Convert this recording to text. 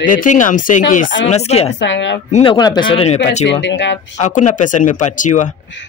The thing I'm saying is, unasikia? Pesa ngapi? Mimi hakuna pesa yote nimepatiwa. Amekupea Sendi ngapi? Hakuna pesa nimepatiwa.